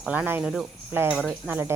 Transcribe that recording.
അപ്പോഴാണ് അതിനൊരു ഫ്ലേവർ നല്ല.